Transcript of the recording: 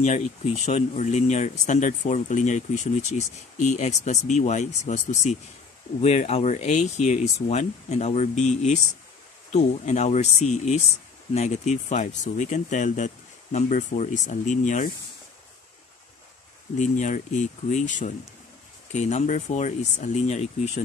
Equation or linear standard form of a linear equation, which is ax plus by is equals to c, where our a here is 1 and our b is 2 and our c is negative 5. So we can tell that number 4 is a linear equation. Okay, number 4 is a linear equation.